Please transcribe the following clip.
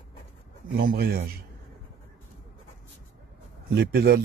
L'embrayage. Les pédales.